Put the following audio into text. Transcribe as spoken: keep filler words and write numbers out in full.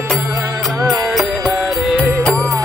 Hare Hare.